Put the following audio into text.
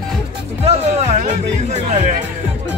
Да-да-да, и так далее.